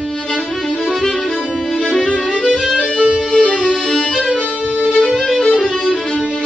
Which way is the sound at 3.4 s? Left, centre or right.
Left.